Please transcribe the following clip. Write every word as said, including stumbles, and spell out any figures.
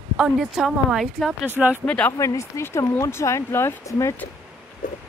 Und jetzt schauen wir mal, ich glaube, das läuft mit, auch wenn es nicht der Mond scheint, läuft's mit.